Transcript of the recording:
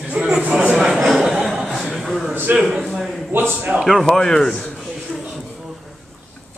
So, what's L? You're hired.